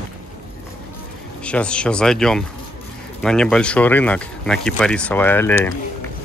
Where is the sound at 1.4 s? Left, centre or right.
Centre.